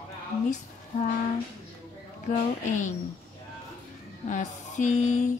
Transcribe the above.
Miss Hoa going. She.